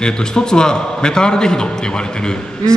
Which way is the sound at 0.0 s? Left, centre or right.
Centre.